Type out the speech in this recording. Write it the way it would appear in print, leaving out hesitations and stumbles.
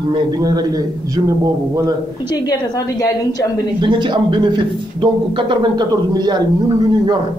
Mais di nga régler journée boobu wala. Ku ciy gerte sax di jaay, di nga ci am bénéfice. Di nga ci am bénéfice. Donc 94 milliards yi, ñun lu ñu ñor.